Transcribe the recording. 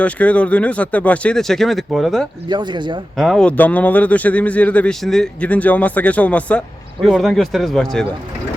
Yavaş köye doğru dönüyoruz. Hatta bahçeyi de çekemedik bu arada. Bir çekeceğiz ya. Ha, o damlamaları döşediğimiz yeri de bir şimdi gidince olmazsa geç olmazsa bir oradan gösteririz bahçeyi de.